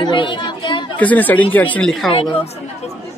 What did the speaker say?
किसी ने सेटिंग किया, किसी ने लिखा होगा।